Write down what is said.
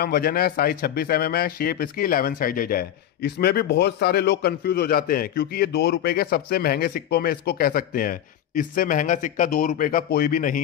वजन है, size 26 mm है, शेप इसकी 11 साइडेड है। इसमें भी बहुत सारे लोग कंफ्यूज हो जाते हैं क्योंकि ये 2 रुपए के सबसे महंगे सिक्कों में इसको कह सकते हैं। इससे महंगा सिक्का 2 रुपए का कोई भी नहीं।